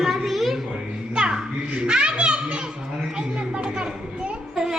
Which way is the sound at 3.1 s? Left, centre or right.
Right.